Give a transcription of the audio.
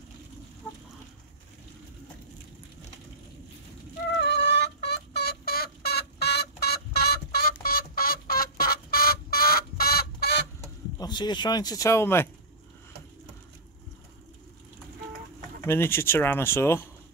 What are you trying to tell me? Miniature Tyrannosaur.